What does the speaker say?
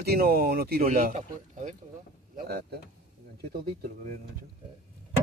No tiro la. Está adentro, ¿no? Ah, está. Enganché todito lo que había enganchado.